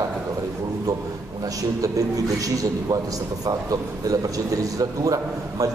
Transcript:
Avrei voluto una scelta ben più decisa di quanto è stato fatto nella precedente legislatura, ma il